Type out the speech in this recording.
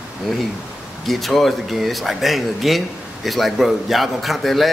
When he get charged again, it's like, dang, again? It's like, bro, y'all gonna count that last.